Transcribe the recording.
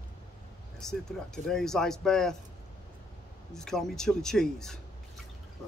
That's it for today's ice bath. You just call me Chili Cheese.